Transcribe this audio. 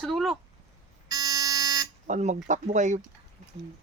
Sa dulo. Paano magtakbo kayo?